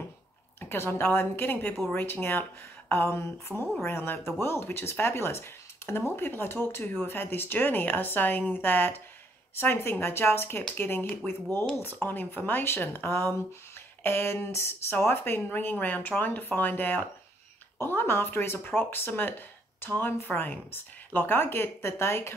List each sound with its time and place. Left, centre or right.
0.6 s speech: left